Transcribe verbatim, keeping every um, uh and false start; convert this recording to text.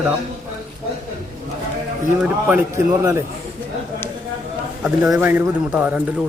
ഇടാം. ഈ ഒരു പണിക്ക് എന്ന് പറഞ്ഞാലേ അതിന്റെതായ ഭയങ്കര ബുദ്ധിമുട്ടാണ്. രണ്ട് ലോഡ്.